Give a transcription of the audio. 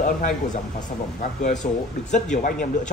Âm thanh của dòng sản phẩm vang cơ số được rất nhiều anh em lựa chọn.